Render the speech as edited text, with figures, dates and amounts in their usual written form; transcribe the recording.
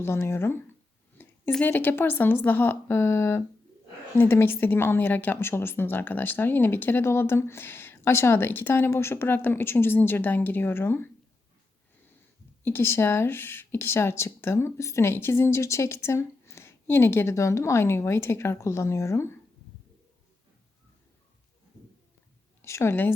Kullanıyorum. İzleyerek yaparsanız daha ne demek istediğimi anlayarak yapmış olursunuz arkadaşlar. Yine bir kere doladım. Aşağıda iki tane boşluk bıraktım. Üçüncü zincirden giriyorum. İkişer, ikişer çıktım. Üstüne iki zincir çektim. Yine geri döndüm. Aynı yuvayı tekrar kullanıyorum. Şöyle.